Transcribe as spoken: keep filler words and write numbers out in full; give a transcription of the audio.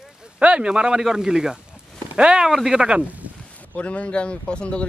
এই মিয়া মারামারি করেন কি লিগা? এই আমার দিকে তাকান। পরিমণিটা আমি পছন্দ করি।